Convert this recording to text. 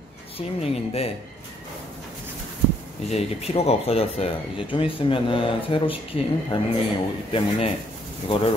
수입링인데 이제 이게 필요가 없어졌어요. 이제 좀 있으면은 새로 시킨 발목링이 오기 때문에 이거를